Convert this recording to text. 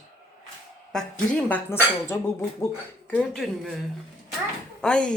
Bak gireyim, bak nasıl olacak. Bu. Gördün mü? Ay.